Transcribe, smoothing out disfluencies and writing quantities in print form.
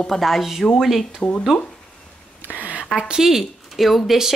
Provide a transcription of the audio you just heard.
Roupa da Júlia e tudo. Aqui eu deixei.